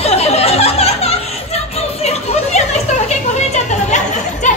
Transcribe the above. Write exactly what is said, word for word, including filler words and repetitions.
ちょっとお通夜の人が結構増えちゃったので、じゃあ。